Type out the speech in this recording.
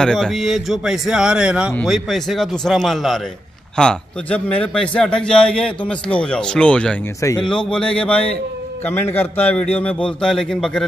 रहता है। अभी ये जो पैसे आ रहे हैं ना, वही पैसे का दूसरा माल ला रहे हैं। हाँ। तो जब मेरे पैसे अटक जाएंगे तो मैं स्लो हो जाऊंगा। स्लो हो जाएंगे, सही है। फिर लोग बोलेंगे भाई कमेंट करता है, वीडियो में बोलता है, लेकिन बकरे।